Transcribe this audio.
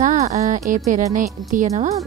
ඒ පෙරණේ තියෙනවා.